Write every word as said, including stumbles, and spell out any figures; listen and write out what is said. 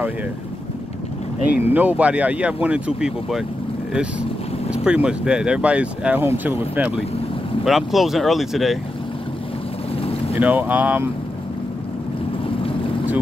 Out here. Ain't nobody out. You have one or two people, but it's it's pretty much dead. Everybody's at home chilling with family. But I'm closing early today. You know, um,